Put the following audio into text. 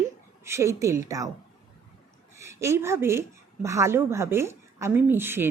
সেই তেলটাও। এইভাবে ভালোভাবে আমি মিশিয়ে।